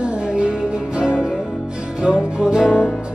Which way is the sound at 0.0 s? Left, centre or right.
Right.